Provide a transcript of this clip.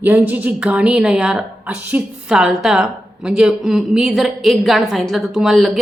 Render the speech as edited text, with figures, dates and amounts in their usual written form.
यांची जी गाणी आहे ना यार, अशी चालता, म्हणजे मी जर एक गाणं सांगितलं तर तुम्हाला लगेच.